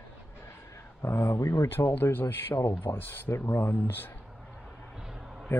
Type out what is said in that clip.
We were told there's a shuttle bus that runs.